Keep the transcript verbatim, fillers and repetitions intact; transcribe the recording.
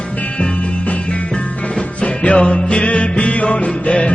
새벽길 비 오는데.